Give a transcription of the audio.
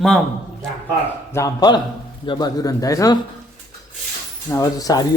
મમ. જામફળ. જો બાજુ રંધાય છે ને આ બાજુ સારી.